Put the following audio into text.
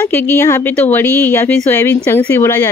क्योंकि यहाँ पे तो वड़ी या फिर सोयाबीन चंक्स ही बोला जाता।